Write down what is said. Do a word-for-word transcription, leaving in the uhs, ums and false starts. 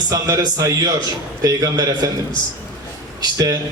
İnsanları sayıyor Peygamber Efendimiz. İşte.